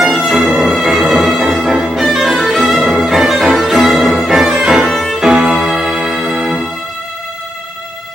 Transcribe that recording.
(no speech)